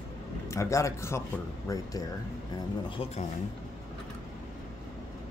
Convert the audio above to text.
I've got a coupler right there, and I'm going to hook on.